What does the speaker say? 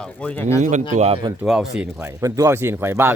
เพิ่นตั๋ว เพิ่นตั๋วเอาซี้นข่อย เพิ่นตั๋วเอาซี้นข่อย บ่าว